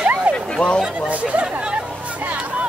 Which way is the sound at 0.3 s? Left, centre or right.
Right.